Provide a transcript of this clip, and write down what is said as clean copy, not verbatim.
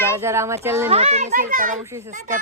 যারা যারা আমার চ্যানেলে নতুন এসেছে তারা অবশ্যই সাবস্ক্রাইব।